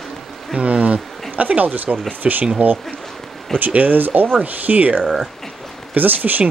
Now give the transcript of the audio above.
I think I'll just go to the fishing hole, which is over here. Because this fishing